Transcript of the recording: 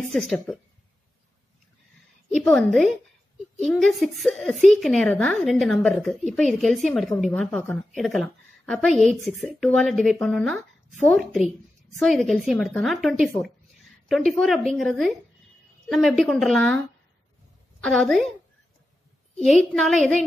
Next step, இப்போ வந்து இங்கே 6 சிக்கு நேரம் தான் ரெண்டு நம்பர் இருக்குது. இப்போ இதுக்கு எல்சிஎம் எடுக்க முடியுமான்னு பார்க்கணும். எடுக்கலாம். அப்போ 8 6 2வால் டிவைட் பண்ணோம்னா 4 3. ஸோ இதுக்கு எல்சிஎம் எடுத்தோம்னா 24. 24 அப்படிங்கிறது நம்ம எப்படி கொண்டுடலாம்? அதாவது 8னால எதை